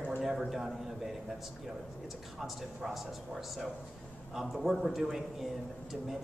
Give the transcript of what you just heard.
We're never done innovating. That's, it's a constant process for us. So the work we're doing in dementia.